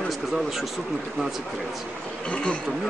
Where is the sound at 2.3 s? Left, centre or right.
Left.